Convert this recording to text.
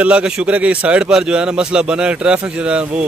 अल्लाह का शुक्र है कि इस साइड पर जो है ना मसला बना है, ट्रैफिक जो है वो।